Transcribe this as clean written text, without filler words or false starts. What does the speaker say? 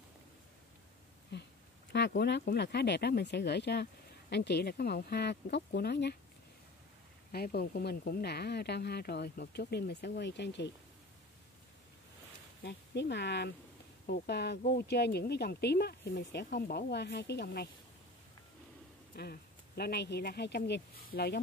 Hoa của nó cũng là khá đẹp đó, mình sẽ gửi cho anh chị là cái màu hoa gốc của nó nha. Đây, vườn của mình cũng đã ra hoa rồi, một chút đi mình sẽ quay cho anh chị. Đây, nếu mà một gu chơi những cái dòng tím á, thì mình sẽ không bỏ qua hai cái dòng này. Loại này thì là 200.000, loại giống.